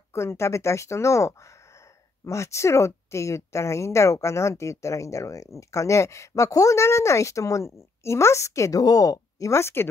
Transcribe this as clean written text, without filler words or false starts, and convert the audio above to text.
くん食べた人の末路って言ったらいいんだろうか、なんて言ったらいいんだろうかね。まあ、こうならない人もいますけど。